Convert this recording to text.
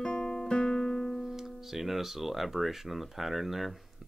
So you notice a little aberration in the pattern there.